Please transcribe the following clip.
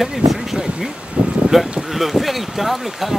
In French like me, le véritable.